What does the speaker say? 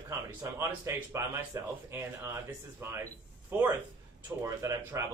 Comedy. So I'm on a stage by myself, and this is my fourth tour that I've traveled.